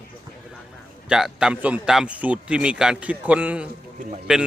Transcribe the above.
จะตำส้มตำสูตรที่มีการคิดค้น เป็น